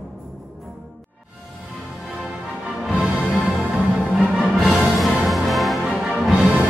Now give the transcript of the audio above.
(no speech)